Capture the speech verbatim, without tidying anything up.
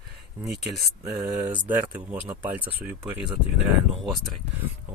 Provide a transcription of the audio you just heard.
Нікель е, здерти, бо можна пальця собі порізати, він реально гострий.